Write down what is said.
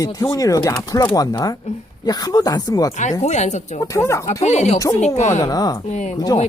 태훈이를 여기 아플라고 왔나? 얘 한 번도 안 쓴 것 같은데. 아, 거의 안 썼죠. 태훈이 아플 일이 엄청 없으니까. 건강하잖아. 네, 그죠?